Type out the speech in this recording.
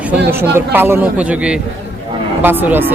সুন্দর সুন্দর পালন উপযোগী বাছুর আছে।